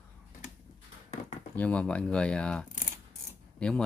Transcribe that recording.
Nhưng mà mọi người nếu mà.